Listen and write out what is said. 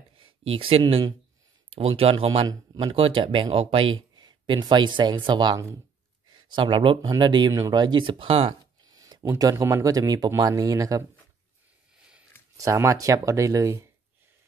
อีกเส้นหนึ่ง วงจรของมันก็จะแบ่งออกไปเป็นไฟแสงสว่าง สำหรับรถ Honda Dream 125 วงจรของมันก็จะมีประมาณนี้นะครับ สามารถแคปเอาได้เลย